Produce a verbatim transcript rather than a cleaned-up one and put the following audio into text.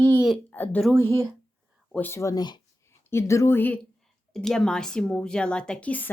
І другі, ось вони, і другі для Массімо взяла такі.